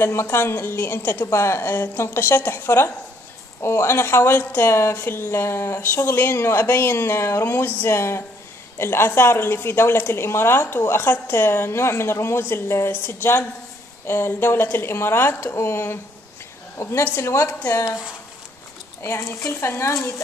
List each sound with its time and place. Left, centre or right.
0.0 s a woman's voice: left
1.2 s a woman's voice: left
17.0 s a woman's voice: left
17.6 s speech: left
19.0 s a woman's voice: left